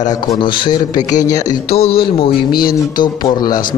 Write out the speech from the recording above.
Para conocer pequeña todo el movimiento por las